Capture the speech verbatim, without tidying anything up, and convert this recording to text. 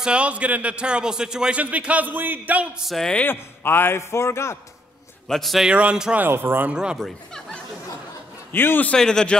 Ourselves get into terrible situations because we don't say, I forgot. Let's say you're on trial for armed robbery. You say to the judge,